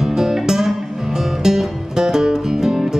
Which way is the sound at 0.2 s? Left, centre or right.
Centre.